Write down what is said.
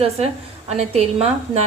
જશે અને તેલમાં.